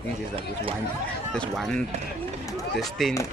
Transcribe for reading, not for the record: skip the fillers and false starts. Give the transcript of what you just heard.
Things is like this one, there's 10.